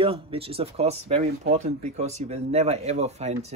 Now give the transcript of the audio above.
Which is of course very important because you will never ever find